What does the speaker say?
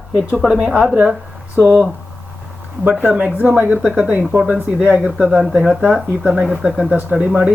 ಹೆಚ್ಚು ಕಡಿಮೆ ಆದ್ರೆ so but maximum ಆಗಿರ್ತಕ್ಕಂಥ ಇಂಪಾರ್ಟೆನ್ಸ್ ಇದೇ ಆಗಿರ್ತದ ಅಂತ ಹೇಳ್ತಾ ಈ ಥರನಾಗಿರ್ತಕ್ಕಂಥ ಸ್ಟಡಿ ಮಾಡಿ.